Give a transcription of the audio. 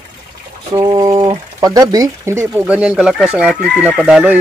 So, paggabi, hindi po ganyan kalakas ang aking pinapadaloy.